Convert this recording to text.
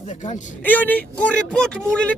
Hiyo ni kuripoti mulili.